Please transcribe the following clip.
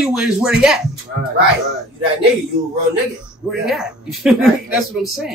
You is where they at. Right. You that nigga, you a real nigga. Where they at? That's what I'm saying.